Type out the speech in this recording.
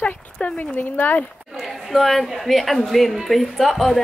Sjekk den bygningen der. Nå er vi endelig inne på hytta, og det